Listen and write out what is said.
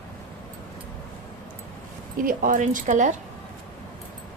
ఇది orange colour.